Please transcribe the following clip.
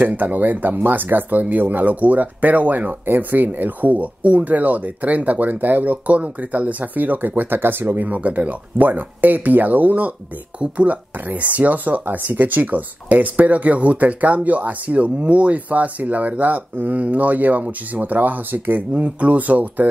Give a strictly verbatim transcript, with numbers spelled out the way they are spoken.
Ochenta, noventa, más gasto de envío, una locura. Pero bueno, en fin, el jugo. Un reloj de treinta a cuarenta euros con un cristal de zafiro que cuesta casi lo mismo que el reloj. Bueno, he pillado uno de cúpula precioso, así que chicos, espero que os guste el cambio. Ha sido muy fácil, la verdad, no lleva muchísimo trabajo, así que incluso ustedes